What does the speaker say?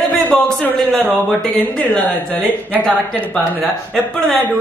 ഇപ്പൊ ഈ ബോക്സിനുള്ളിലുള്ള റോബോട്ട് എന്തിനുള്ളതെന്ന് വെച്ചാൽ ഞാൻ കറക്റ്റ് ആയിട്ട് പറഞ്ഞുതരാം. എപ്പോഴും ഞാൻ